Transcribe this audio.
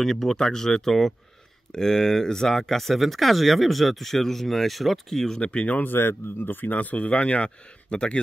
Nie było tak, że to za kasę wędkarzy. Ja wiem, że tu się różne środki, różne pieniądze dofinansowywania na takie.